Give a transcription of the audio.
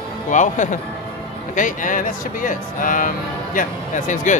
Wow. Okay, and that should be it. Yeah, that seems good.